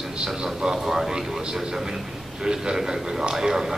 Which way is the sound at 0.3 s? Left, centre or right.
Centre.